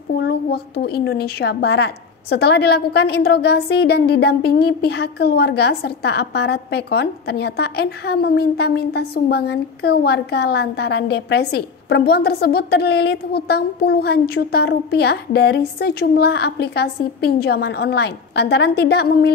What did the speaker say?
Waktu Indonesia Barat. Setelah dilakukan interogasi dan didampingi pihak keluarga serta aparat Pekon, ternyata NH meminta-minta sumbangan ke warga lantaran depresi. Perempuan tersebut terlilit hutang puluhan juta rupiah dari sejumlah aplikasi pinjaman online. Lantaran tidak memiliki